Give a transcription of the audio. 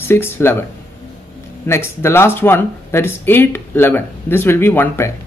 6, 11. Next, the last one, that is 8, 11. This will be one pair.